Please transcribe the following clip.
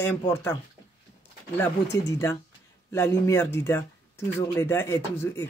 Important. La beauté du dent, la lumière du dent, toujours les dents est toujours.